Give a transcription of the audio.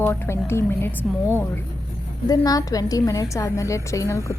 For 20 minutes more. ಇದನ್ನು 20 minutes ಆದಮೇಲೆ ಟ್ರೈನಲ್ಲಿ.